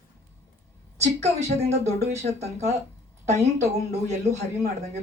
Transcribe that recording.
ಚಿಕ್ಕ ವಿಷಯದಿಂದ ದೊಡ್ಡ ವಿಷಯದ ತನಕ ಟೈಮ್ ತಗೊಂಡು ಎಲ್ಲೂ ಹರಿ ಮಾಡ್ದಂಗೆ.